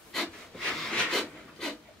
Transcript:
(no speech)